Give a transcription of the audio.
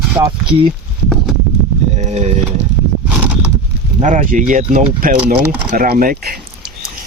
Stawki. Na razie jedną pełną ramek.